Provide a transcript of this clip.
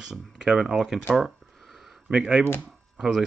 Kevin Alcantara, Mick Abel, Jose.